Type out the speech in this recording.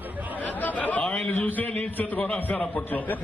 ఆయన చూసే నీతి శతకం రాశారు అప్పట్లో.